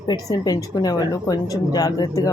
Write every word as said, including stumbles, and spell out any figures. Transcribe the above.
పెట్స్ని పెంచుకునే వాళ్ళు కొంచెం జాగ్రత్తగా.